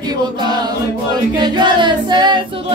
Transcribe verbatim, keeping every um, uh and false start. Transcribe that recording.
Equivocado, porque yo he de ser su dueño.